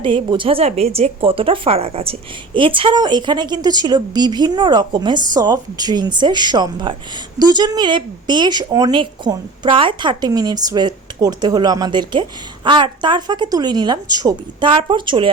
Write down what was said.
বোঝা যাবে যে কতটা ফারাক আছে। এছাড়াও এখানে কিন্তু ছিল বিভিন্ন রকমের সফট ড্রিঙ্কসের সম্ভার। দুজন মিলে বেশ অনেকক্ষণ, প্রায় 30 মিনিটস ওয়েট করতে হলো আমাদেরকে। আর তার ফাঁকে তুলে নিলাম ছবি। তারপর চলে।